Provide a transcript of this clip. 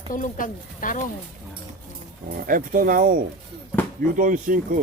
Tulog kag tarong. After now, you don't think.